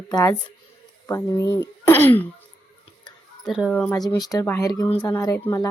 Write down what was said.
आज, पण मी तर माझे मिस्टर बाहेर घेऊन जाणार आहेत मला.